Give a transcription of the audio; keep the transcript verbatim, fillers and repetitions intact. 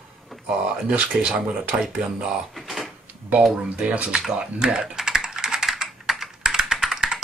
Uh, in this case, I'm going to type in uh, ballroom dances dot net.